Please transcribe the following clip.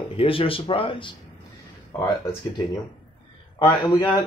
Here's your surprise. All right, let's continue. All right, and we got